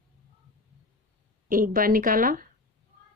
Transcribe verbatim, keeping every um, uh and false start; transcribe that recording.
एक बार निकाला।